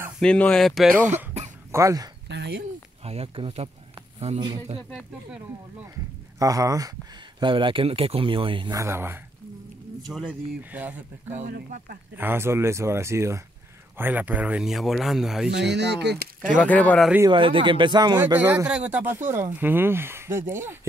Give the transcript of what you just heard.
Ni nos esperó. ¿Cuál? Allá. Allá que no está. Ah, no, no está. Efecto, pero no. Ajá. La verdad que no, que comió hoy, nada va. Yo le di pedazo de pescado. No, papas. Ah, solo eso habrá sido. Oye, pero venía volando esa bicha. Imagínate que iba a querer para arriba desde que empezamos. Yo desde allá traigo esta basura. Desde allá.